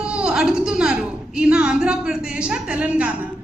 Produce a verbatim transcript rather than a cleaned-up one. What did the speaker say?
అడుగుతున్నారు, ఈయన ఆంధ్రప్రదేశ్, తెలంగాణ.